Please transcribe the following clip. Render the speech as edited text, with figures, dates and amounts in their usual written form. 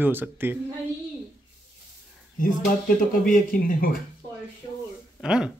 हो सकती है। नहीं, इस बात पे तो कभी यकीन नहीं होगा। For sure. हाँ।